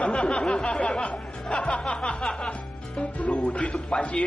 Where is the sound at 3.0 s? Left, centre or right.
Left.